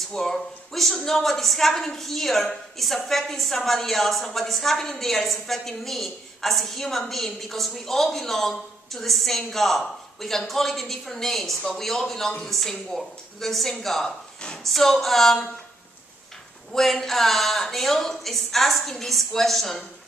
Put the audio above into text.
World, we should know what is happening here is affecting somebody else, and what is happening there is affecting me as a human being, because we all belong to the same God. We can call it in different names, but we all belong to the same world, to the same God. So when Neil is asking this question,